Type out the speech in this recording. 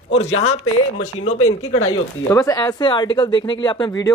और यहाँ पे मशीनों पे इनकी कढ़ाई होती है। तो बस ऐसे आर्टिकल देखने के लिए आपने वीडियो।